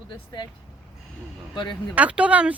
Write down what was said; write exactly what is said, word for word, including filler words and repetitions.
Буде стоять, перегнивати. А хто вам